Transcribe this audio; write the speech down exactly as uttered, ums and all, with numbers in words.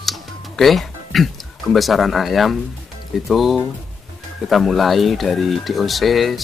Oke, pembesaran ayam itu kita mulai dari D O C.